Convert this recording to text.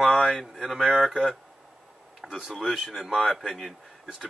In America, the solution, in my opinion, is to